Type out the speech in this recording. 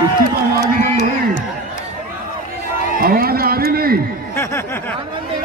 इसकी तो आवाज ही बंद हो गई, आवाज आ रही नहीं।